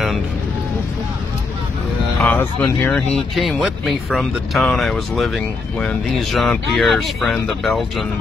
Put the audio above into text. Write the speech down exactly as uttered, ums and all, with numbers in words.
And Osman here, he came with me from the town I was living when he's Jean-Pierre's friend, the Belgian.